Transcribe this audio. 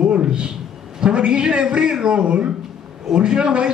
Roles. So for each and every role, original voice.